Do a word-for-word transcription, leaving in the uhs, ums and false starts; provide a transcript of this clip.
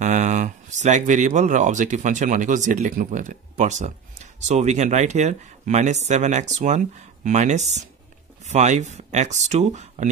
slack variable र objective function भनेको Z लेख्नु पर्छ so we can write here minus seven x one minus five x two अनि।